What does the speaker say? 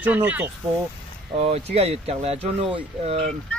ཅོ་ནོ་ཙོགས་པོ་ཅི་ག་ཡོད་ཀྱག་ལེ། ཅོ་ནོ་